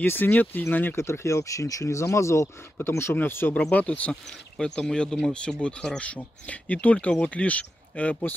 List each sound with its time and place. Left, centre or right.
0.0 s speech: left
0.9 s speech: left
2.4 s speech: left
3.7 s speech: left
4.1 s speech: centre